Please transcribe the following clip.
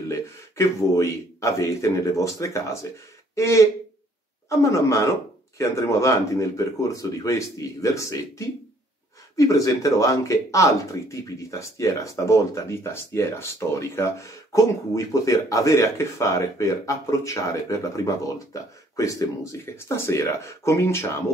Che voi avete nelle vostre case. E a mano a mano che andremo avanti nel percorso di questi versetti, vi presenterò anche altri tipi di tastiera, stavolta di tastiera storica, con cui poter avere a che fare per approcciare per la prima volta queste musiche. Stasera cominciamo.